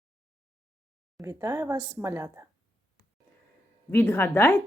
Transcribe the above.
Вітаю вас, малята! Відгадайте.